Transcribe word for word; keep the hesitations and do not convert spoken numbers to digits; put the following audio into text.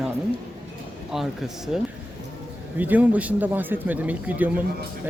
Binanın arkası. Videomun başında bahsetmedim. İlk videomun.